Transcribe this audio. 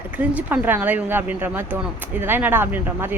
Cringe பண்ணுறாங்களா இவங்க அப்படின்ற மாதிரி தோணும். இதெல்லாம் என்னடா அப்படின்ற மாதிரி.